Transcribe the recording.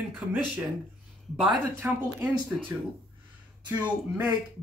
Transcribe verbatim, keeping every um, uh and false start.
Commissioned by the Temple Institute to make.